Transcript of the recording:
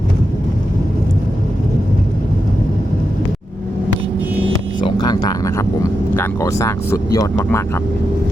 สองข้างทางนะครับผมการก่อสร้างสุดยอดมากๆครับ